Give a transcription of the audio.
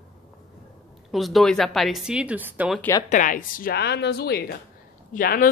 Os dois aparecidos estão aqui atrás, já na zoeira. Já na